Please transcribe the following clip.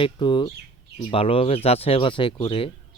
একটু ভালোভাবে যাচাই বাছাই করে।